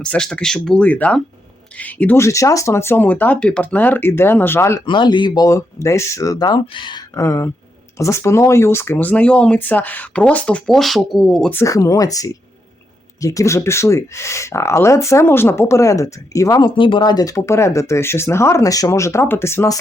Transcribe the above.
Все ж таки, щоб були, да? І дуже часто на цьому етапі партнер іде, на жаль, наліво, десь, да, за спиною, з кимось знайомиться, просто в пошуку оцих емоцій, які вже пішли. Але це можна попередити. І вам от ніби радять попередити щось негарне, що може трапитись.